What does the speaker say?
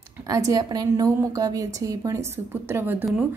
આજે આપણે નવમું કાવ્ય છે એ ભણીશું, પુત્રવધૂનું.